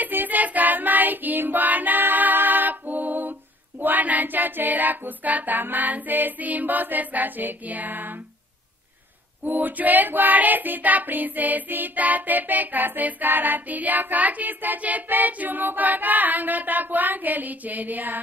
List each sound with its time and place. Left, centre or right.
0.0 s child singing: right
9.4 s child singing: right